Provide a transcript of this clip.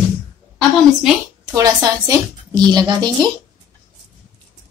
अब हम इसमें थोड़ा सा इसे घी लगा देंगे।